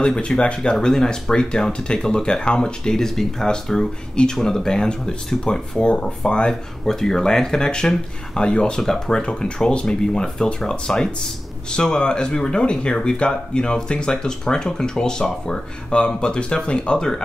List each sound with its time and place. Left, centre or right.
0.0 s speech: left
0.7 s speech: centre
2.9 s speech: centre; by 6.5 s left
6.9 s speech: centre
8.7 s speech: centre